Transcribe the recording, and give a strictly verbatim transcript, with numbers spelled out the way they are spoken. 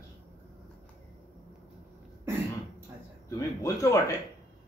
হুম। আচ্ছা। তুমি বলছো বটে।